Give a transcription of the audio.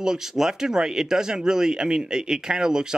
Looks left and right. It doesn't really, I mean, it kind of looks